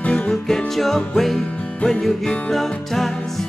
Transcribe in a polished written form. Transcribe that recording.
You will get your way when you hypnotize.